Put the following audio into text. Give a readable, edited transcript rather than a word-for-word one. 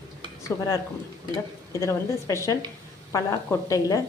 சூப்பராக இருக்கும். இதில் வந்து ஸ்பெஷல் பலா கொட்டையில்.